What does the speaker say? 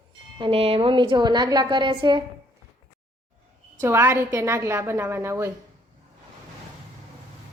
અને મમ્મી જો નાગલા કરે છે. જો આ રીતે નાગલા બનાવવાના હોય.